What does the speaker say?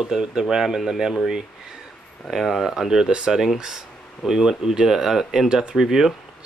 The RAM and the memory under the settings. We did an in-depth review.